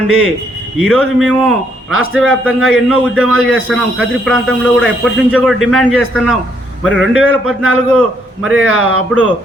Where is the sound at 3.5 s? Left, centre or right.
Centre.